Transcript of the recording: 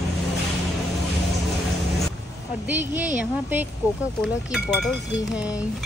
और देखिए यहाँ पे कोका कोला की बॉटल्स भी हैं।